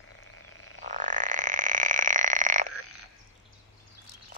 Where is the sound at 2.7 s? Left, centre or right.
Left.